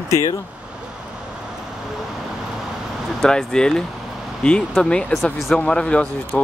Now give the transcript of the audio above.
Inteiro de trás dele e também essa visão maravilhosa de todo.